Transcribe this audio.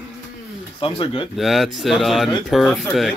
Thumbs are good. That's it on perfect.